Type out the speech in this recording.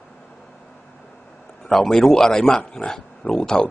เราไม่รู้อะไรมากนะรู้เท่า